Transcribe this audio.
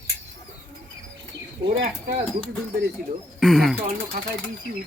ওর একটা দুটো ডিম পেরেছিল, একটা অন্য খাঁচায় দিয়েছি।